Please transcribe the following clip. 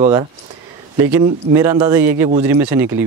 वगैरह, लेकिन मेरा अंदाज़ा ये है कि गुजरी में से निकली।